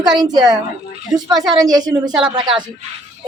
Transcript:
దుష్ప్రచారం చేసిండు మిసాల ప్రకాష్.